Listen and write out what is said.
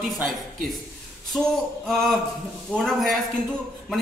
45 case. So corona virus কিন্তু মানে।